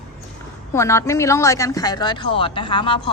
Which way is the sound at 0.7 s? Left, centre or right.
Centre.